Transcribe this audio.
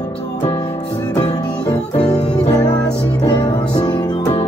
すぐに呼び出してほしいの。